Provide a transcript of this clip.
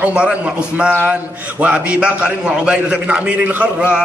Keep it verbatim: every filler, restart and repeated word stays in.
عمر وعثمان وأبي بكر وعبيدة بن عمير الخراز.